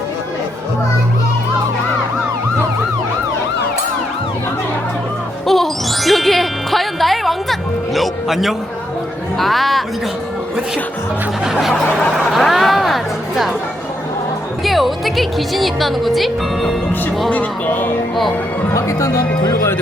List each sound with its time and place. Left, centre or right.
5.5 s music: centre
9.4 s speech: centre
11.4 s snicker: centre
12.1 s speech: centre
14.6 s speech: centre
17.2 s speech: left
18.7 s speech: left